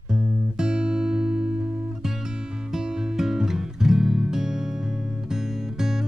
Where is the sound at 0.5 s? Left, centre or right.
Centre.